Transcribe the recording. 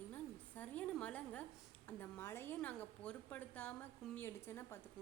சரியான மழைங்க. அந்த மழையை நாங்கள் பொருட்படுத்தாமல் கும்மி அடிச்சோன்னா பார்த்துக்கோங்க.